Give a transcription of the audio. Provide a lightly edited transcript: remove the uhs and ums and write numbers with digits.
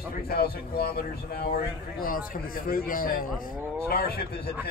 3,000 kilometers an hour, increasing Wow, it's coming straight down on us. Starship is at